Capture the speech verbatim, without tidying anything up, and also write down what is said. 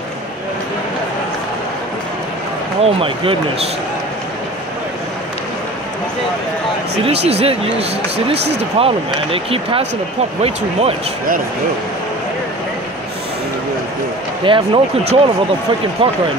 Oh my goodness. See, this is it. You see, this is the problem, man. They keep passing the puck way too much. That is good. Really, really good. They have no control over the freaking puck right